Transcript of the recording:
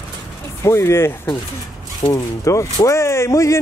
Muy bien. Un, dos. ¡Uey! Muy bien.